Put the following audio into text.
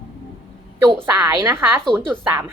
จุสายนะคะ